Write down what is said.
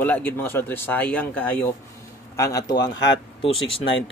Wala gid, mga swerte, sayang kaayo ang ato ang Hot 269.